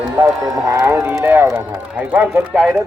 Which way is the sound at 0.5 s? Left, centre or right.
Right.